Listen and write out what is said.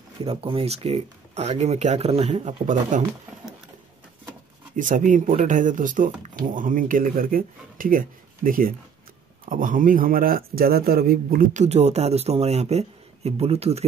फिर आपको मैं इसके आगे में क्या करना है आपको बताता हूँ। ये सभी इम्पोर्टेंट है दोस्तों हमिंग के लेकर के, ठीक है। देखिए अब हमिंग हमारा ज़्यादातर अभी ब्लूटूथ जो होता है दोस्तों हमारे यहाँ पे, ये ब्लूटूथ के।